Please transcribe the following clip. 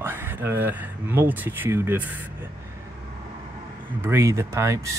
A multitude of breather pipes.